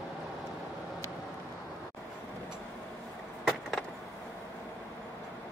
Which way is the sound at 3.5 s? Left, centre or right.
Centre.